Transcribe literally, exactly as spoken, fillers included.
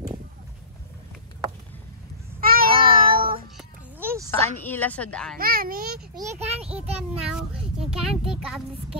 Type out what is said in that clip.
Hello. Saan ila sudan? Mommy, you can eat it now. You can take off the skin.